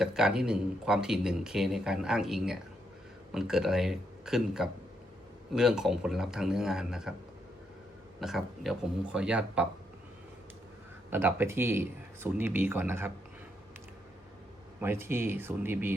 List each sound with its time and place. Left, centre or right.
0.0 s speech: centre
8.2 s speech: centre
11.1 s speech: centre
14.8 s speech: centre